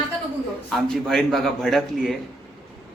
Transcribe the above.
आता नको घेऊ. आमची बहीण बघा भडकली आहे.